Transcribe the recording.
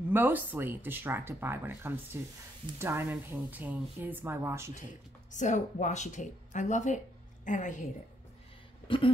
Mostly distracted by when it comes to diamond painting is my washi tape. So washi tape, I love it and I hate it.